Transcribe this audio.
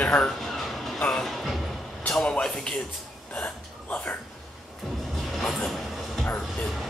Her. Tell my wife and kids that I love her. Love them. Her. It.